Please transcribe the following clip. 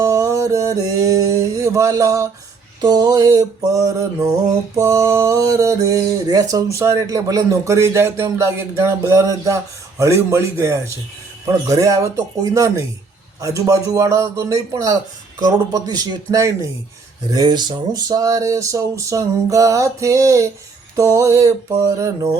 રે વાલા, તો એ પરનો પર રે. રે સંસાર એટલે ભલે નોકરી જાય તો એમ લાગે કે જાણે બધાને ત્યાં હળી મળી ગયા છે, પણ ઘરે આવે તો કોઈના નહીં, આજુબાજુવાળા તો નહીં, પણ આ કરોડપતિ શેઠનાય નહીં. રે સંસારે સૌ સંગાથે, તો એ પરનો.